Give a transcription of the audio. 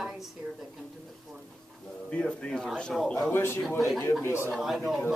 Guys here that can do it for you. No. VFDs are simple. I wish he would've given me some. I know. Because